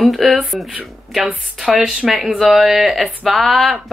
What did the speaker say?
Ist und ganz toll schmecken soll. Es war